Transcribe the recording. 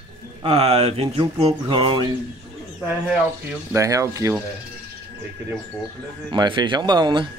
Ah, vendi um pouco, João, e 10 real o quilo. 10 real o quilo. É. Ele queria um pouco, levei. Mas feijão bom, né?